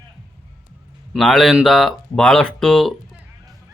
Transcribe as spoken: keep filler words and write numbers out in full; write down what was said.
ನಾಳೆಯಿಂದ ಭಾಳಷ್ಟು.